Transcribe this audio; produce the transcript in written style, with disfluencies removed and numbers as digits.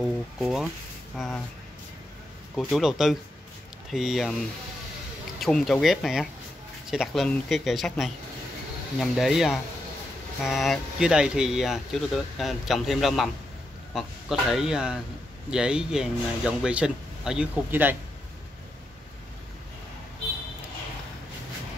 Của chủ đầu tư thì khung chậu ghép này á sẽ đặt lên cái kệ sắt này nhằm để dưới đây thì chủ đầu tư trồng thêm rau mầm hoặc có thể dễ dàng dọn vệ sinh ở dưới khu dưới đây.